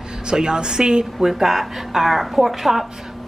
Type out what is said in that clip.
So y'all see, we've got our pork chops.